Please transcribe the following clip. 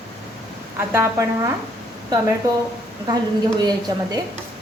आता आपण हा टोमॅटो घालून घेऊया याच्यामध्ये.